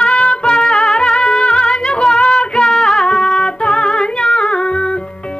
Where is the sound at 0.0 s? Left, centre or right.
Left.